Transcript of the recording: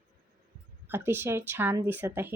अतिशय छान दिसत आहे.